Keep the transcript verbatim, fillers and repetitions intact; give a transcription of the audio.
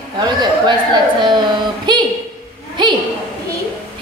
Very good. Where's letter P? P. P.